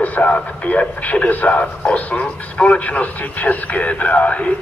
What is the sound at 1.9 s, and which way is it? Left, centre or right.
Speech, left.